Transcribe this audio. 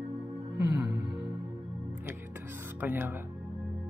Jakie to jest wspaniałe.